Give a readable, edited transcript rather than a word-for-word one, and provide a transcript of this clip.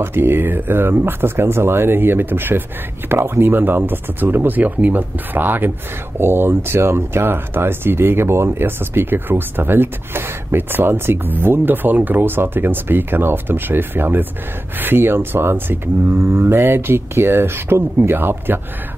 Mach das ganz alleine hier mit dem Schiff. Ich brauche niemand anders dazu, da muss ich auch niemanden fragen. Und ja, da ist die Idee geboren, erster Speaker Cruise der Welt mit 20 wundervollen, großartigen Speakern auf dem Schiff. Wir haben jetzt 24 Magic Stunden gehabt, ja.